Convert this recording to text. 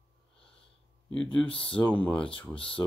You do so much with so